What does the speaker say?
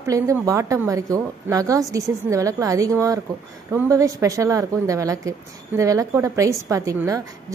டாப்லேருந்து bottom வரைக்கும் நகாஸ் designs இந்த விளக்குல அதிகமாக இருக்கும். ரொம்பவே ஸ்பெஷலாக இருக்கும் இந்த விளக்கு. இந்த விளக்கோட ப்ரைஸ் பார்த்தீங்கன்னா